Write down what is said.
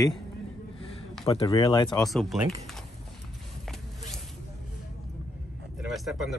But the rear lights also blink. And if I step on the